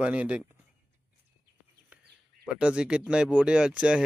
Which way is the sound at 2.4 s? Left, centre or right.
Centre.